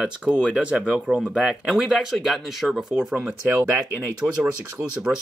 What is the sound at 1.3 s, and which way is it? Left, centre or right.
Speech, centre.